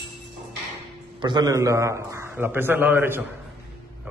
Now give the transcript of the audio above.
Préstale la pesa del lado derecho.